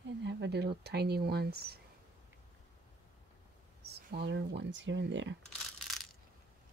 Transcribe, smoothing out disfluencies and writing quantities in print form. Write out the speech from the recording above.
And I have a little tiny ones, smaller ones here and there.